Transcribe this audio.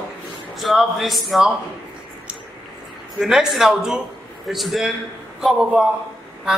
So I have this now. The next thing I will do is to then come over and